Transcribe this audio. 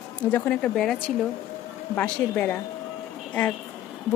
যখন একটা বেড়া ছিল, বাঁশের বেড়া, এক।